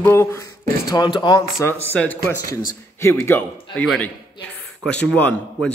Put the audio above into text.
It's time to answer said questions. Here we go. Are you ready? Yes. Question one. When